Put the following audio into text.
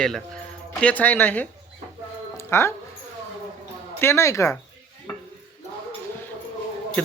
तेच आहे ना हे? हा, ते नाही का? ते.